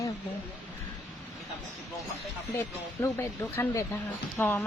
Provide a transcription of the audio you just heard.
เบ็ดลูกเบ็ดดูคันเบ็ดนะคะงอ